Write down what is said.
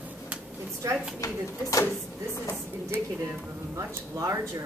It strikes me that this is indicative of a much larger